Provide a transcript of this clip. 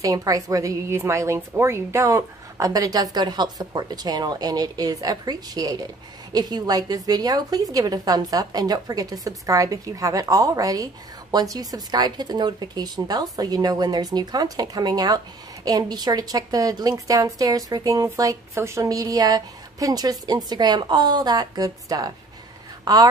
Same price whether you use my links or you don't, but it does go to help support the channel and it is appreciated. If you like this video, please give it a thumbs up and don't forget to subscribe if you haven't already. Once you subscribe, hit the notification bell so you know when there's new content coming out, and be sure to check the links downstairs for things like social media, Pinterest, Instagram, all that good stuff. All